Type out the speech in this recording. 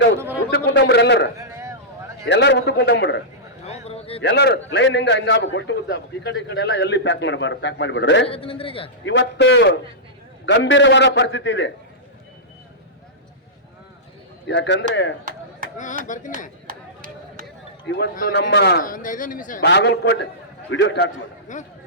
ಉದ್ದಕ್ಕೆ ಕುಂತಂಬಿಡ್ರಿ ಎಲ್ಲರೂ, ಎಲ್ಲರೂ ಉದ್ದಕ್ಕೆ ಕುಂತಂಬಿಡ್ರಿ. ಎಲ್ಲರೂ ಲೈನ್ ಹಿಂಗ ಹಿಂಗ ಆಗ್ಬೇಕು, ಅಷ್ಟು ಉದ್ದ ಆಗ್ಬೇಕು. ಈ ಕಡೆ ಈ ಕಡೆ ಎಲ್ಲ ಎಲ್ಲಿ ಪ್ಯಾಕ್ ಮಾಡಬಾರ್ದು, ಪ್ಯಾಕ್ ಮಾಡಿಬಿಡ್ರಿ. ಇವತ್ತು ಗಂಭೀರವಾದ ಪರಿಸ್ಥಿತಿ ಇದೆ. ಯಾಕಂದ್ರೆ ಬರ್ತೀನಿ. ಇವತ್ತು ನಮ್ಮ ಒಂದ್ 5 ನಿಮಿಷ. ಬಾಗಲಕೋಟೆ ವಿಡಿಯೋ ಸ್ಟಾರ್ಟ್ ಮಾಡಿ.